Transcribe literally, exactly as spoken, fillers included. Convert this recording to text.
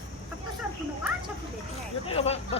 Kapta sir, kuno ka sa.